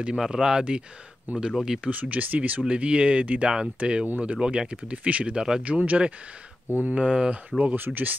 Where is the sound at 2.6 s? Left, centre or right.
Right.